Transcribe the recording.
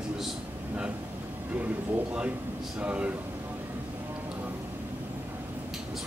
He was, you know, doing a bit of ball playing. So.